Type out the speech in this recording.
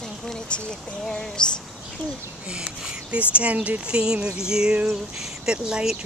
Sanguinity it bears. This tender theme of you, that light